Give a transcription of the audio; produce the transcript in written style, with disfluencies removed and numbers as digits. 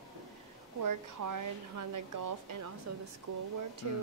Work hard on the golf and also the schoolwork too.